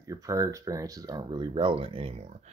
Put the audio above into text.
Your prior experiences aren't really relevant anymore.